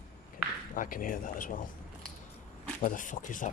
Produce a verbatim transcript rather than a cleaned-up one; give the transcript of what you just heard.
I can hear that as well. Where the fuck is that?